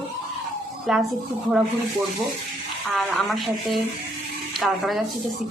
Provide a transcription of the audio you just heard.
Plus একটু ঘোরাঘুরি করব। আর আমার সাথে কারা কারা যাচ্ছে এটা।